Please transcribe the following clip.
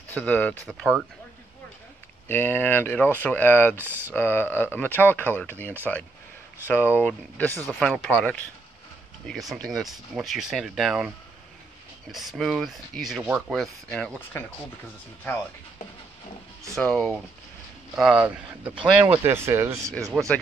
to the part, and it also adds a metallic color to the inside. So this is the final product. You get something that's, once you sand it down, it's smooth, easy to work with, and it looks kind of cool because it's metallic. So the plan with this is once I